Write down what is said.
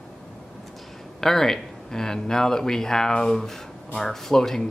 All right, and now that we have our floating